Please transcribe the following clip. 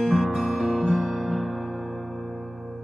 (no speech)